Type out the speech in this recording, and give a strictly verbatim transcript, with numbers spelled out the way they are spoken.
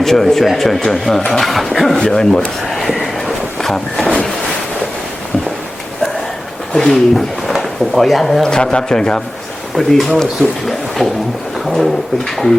เชิญเชิญเชิญเชิญเออเยอะกันหมด ครับ พอดี ผมขออนุญาตนะครับ ครับครับเชิญครับ พอดีเมื่อวันศุกร์เนี่ยผมเข้าไปคุย